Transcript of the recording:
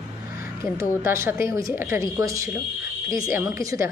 কিন্তু তার সাথে ওই যে একটা রিকোয়েস্ট ছিল, প্লিজ এমন কিছু।